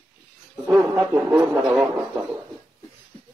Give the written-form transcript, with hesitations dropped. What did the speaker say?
زوړ خط یې خور له راواخیستلو.